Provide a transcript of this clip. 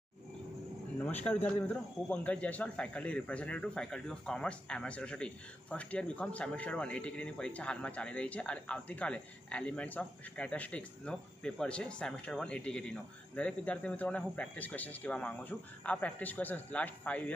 નમસ્કાર વિદ્યાર્થી મિત્રો, હું Pankaj Jaiswal, faculty representative, Faculty of Commerce, MS University. First year BCom semester 1 એટીકેટીની પરીક્ષા હાલમાં ચાલી રહી છે અને આવતીકાલે એલિમેન્ટ્સ ઓફ સ્ટેટિસ્ટિક્સનો પેપર છે સેમેસ્ટર 1 એટીકેટીનો. દરેક વિદ્યાર્થી મિત્રોને હું પ્રેક્ટિસ ક્વેશ્ચન્સ કહેવા માંગુ છું. આ practice questions last 5 year.